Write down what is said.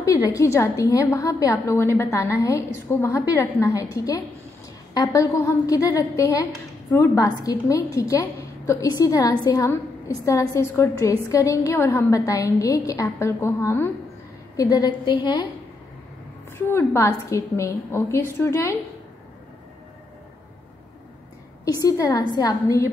पे रखी जाती हैं वहाँ पे आप लोगों ने बताना है, इसको वहाँ पे रखना है, ठीक है। एप्पल को हम किधर रखते हैं? फ्रूट बास्केट में, ठीक है। तो इसी तरह से हम इस तरह से इसको ट्रेस करेंगे और हम बताएंगे कि एप्पल को हम किधर रखते हैं, फ्रूट बास्केट में। ओके स्टूडेंट, इसी तरह से आपने ये।